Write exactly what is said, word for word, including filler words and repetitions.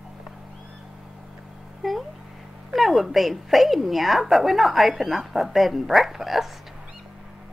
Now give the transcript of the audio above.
Hey? No, we've been feeding ya, but we're not open up a bed and breakfast.